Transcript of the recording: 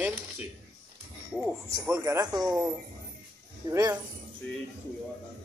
Sí. Uf, se fue el carajo. Ivrea. Sí, subió bastante.